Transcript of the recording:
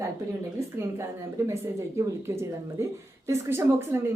താല്പര്യമുണ്ടെങ്കിൽ സ്ക്രീനിൽ കാണുന്ന നമ്പറിൽ മെസ്സേജ് അയക്കുകയോ വിളിക്കുകയോ ചെയ്താൽ മതി. ഡിസ്ക്രിപ്ഷൻ ബോക്സിൽ എന്റെ